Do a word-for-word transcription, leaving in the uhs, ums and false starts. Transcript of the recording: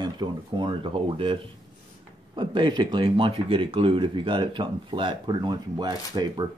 On the corners to hold this. But basically, once you get it glued, if you got it something flat, put it on some wax paper.